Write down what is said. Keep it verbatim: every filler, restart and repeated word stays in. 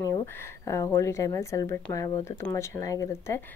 ನೀವು ಹೋಳಿ ಟೈಮಲ್ಲಿ ಸೆಲೆಬ್ರೇಟ್ ಮಾಡ್ಬೋದು, ತುಂಬ ಚೆನ್ನಾಗಿರುತ್ತೆ.